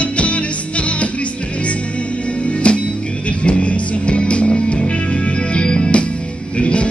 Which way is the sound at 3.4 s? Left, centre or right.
Left.